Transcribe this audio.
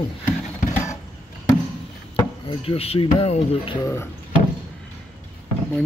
I just see now that my